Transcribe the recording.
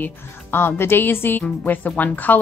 The daisy with the one color.